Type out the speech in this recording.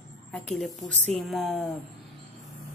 Aquí le pusimos.